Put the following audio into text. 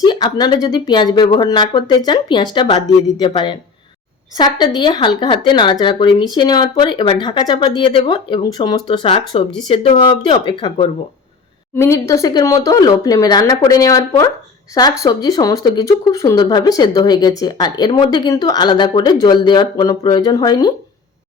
আপনারা যদি পেঁয়াজ ব্যবহার না করতে চান, পেঁয়াজটা বাদ দিয়ে দিতে পারেন। শাকটা দিয়ে হালকা হাতে নাড়াচাড়া করে মিশিয়ে নেওয়ার পরে এবার ঢাকা চাপা দিয়ে দেব এবং সমস্ত শাক সবজি সেদ্ধ হওয়া অবধি অপেক্ষা করব। মিনিট 10-এর মতো লো ফ্লেমে রান্না করে নেওয়ার পর শাক সবজি সমস্ত কিছু খুব সুন্দরভাবে সেদ্ধ হয়ে গেছে। আর এর মধ্যে কিন্তু আলাদা করে জল দেওয়ার কোনো প্রয়োজন হয়নি।